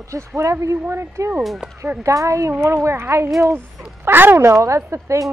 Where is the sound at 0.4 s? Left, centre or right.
Right.